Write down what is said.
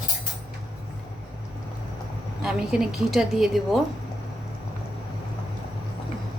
আমি এখানে ঘিটা দিয়ে দেব।